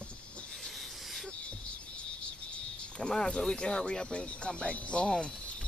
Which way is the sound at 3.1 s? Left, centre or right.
Left.